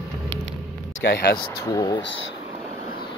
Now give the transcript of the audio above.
This guy has tools.